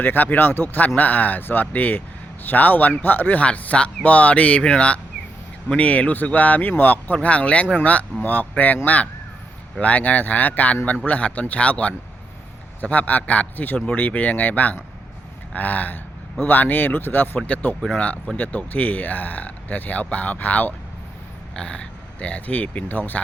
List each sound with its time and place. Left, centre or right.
0.0 s speech: left
21.5 s speech: centre